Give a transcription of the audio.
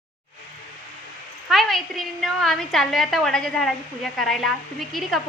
हाय मैत्रिणींनो, आम्ही चाललोय आता वडाच्या झाडाची पूजा करायला. तुम्ही केली का?